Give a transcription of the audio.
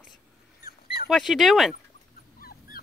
What you doing?